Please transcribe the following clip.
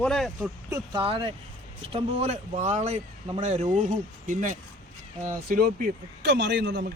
അതുപോലെ തൊട്ട് താഴെ ഇഷ്ടംപോലെ വാളയും നമ്മുടെ രോഹും പിന്നെ സിലോപ്പിയും ഒക്കെ മറിയുന്നത് നമുക്ക്.